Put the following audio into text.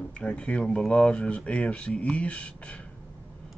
All right, Kalen Ballage is AFC East.